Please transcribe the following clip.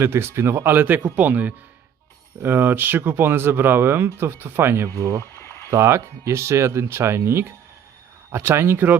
Tych spinów, ale te kupony. Trzy kupony zebrałem, to fajnie było. Tak, jeszcze jeden czajnik. A czajnik robi.